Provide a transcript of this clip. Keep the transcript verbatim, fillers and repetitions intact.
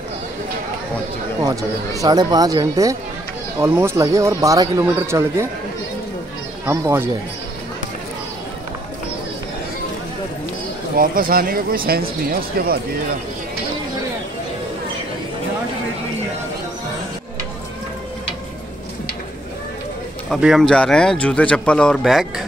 पहुंच चुके हैं माता के पहुंच गए। साढ़े दरबार में। पाँच घंटे ऑलमोस्ट लगे और बारह किलोमीटर चढ़ के हम पहुंच गए। वापस आने का कोई सेंस नहीं है उसके बाद ये। अभी हम जा रहे हैं जूते चप्पल और बैग।